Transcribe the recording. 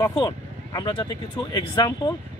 তখন আমরা যাতে কিছু এক্সাম্পল।